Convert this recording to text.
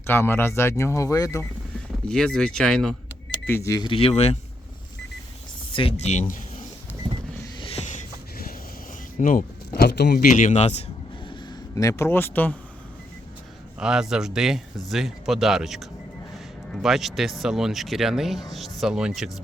Камера заднього виду. Є, звичайно, підігріви сидінь. Ну, автомобілі в нас не просто, а завжди з подарочком. Бачите, салон шкіряний, салончик.